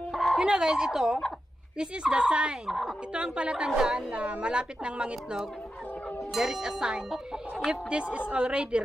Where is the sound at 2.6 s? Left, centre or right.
Centre.